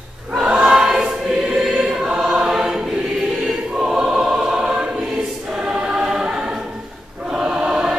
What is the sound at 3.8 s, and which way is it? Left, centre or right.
Choir, centre.